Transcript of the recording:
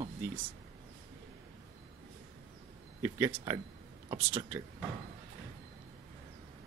Of these, if gets obstructed.